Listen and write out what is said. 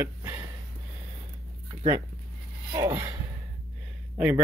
Grunt. Oh, I can